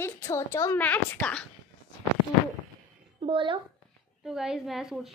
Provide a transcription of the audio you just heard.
सोचो मैच का। तो बोलो। तो गाइस मैं सोच।